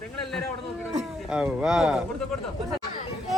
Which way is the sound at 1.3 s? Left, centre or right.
Centre.